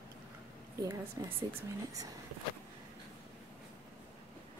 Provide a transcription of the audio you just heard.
Yeah, it's been 6 minutes.